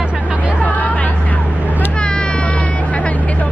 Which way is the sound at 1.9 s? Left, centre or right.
Centre.